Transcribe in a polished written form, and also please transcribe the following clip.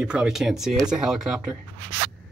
You probably can't see it. It's a helicopter.